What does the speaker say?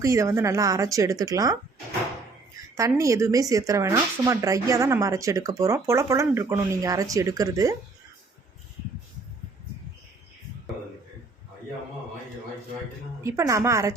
இதை வந்து நல்லா அரைச்சி எடுத்துக்கலாம். தண்ணி எதுவுமே சேர்த்துற வேணாம், சும்மா ட்ரையாக தான் நம்ம அரைச்சி எடுக்க போகிறோம். பொல பொலன்னு இருக்கணும் நீங்கள் அரைச்சி எடுக்கிறது. இப்போ நாம் அரைச்சி.